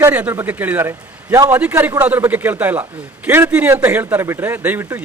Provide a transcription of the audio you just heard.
ಅದ್ರ ಬಗ್ಗೆ ಕೇಳಿದ್ದಾರೆ? ಯಾವ ಅಧಿಕಾರಿ ಕೂಡ ಅದ್ರ ಬಗ್ಗೆ ಕೇಳ್ತಾ ಇಲ್ಲ. ಕೇಳ್ತೀನಿ ಅಂತ ಹೇಳ್ತಾರೆ ಬಿಟ್ರೆ ದಯವಿಟ್ಟು.